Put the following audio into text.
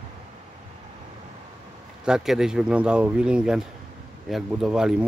Tak kiedyś wyglądało Willingen, jak budowali